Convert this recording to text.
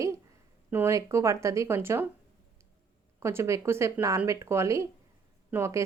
నూనె ఎక్కువ పడుతుంది, కొంచెం కొంచెం ఎక్కువసేపు నానబెట్టుకోవాలి. నూకేసి.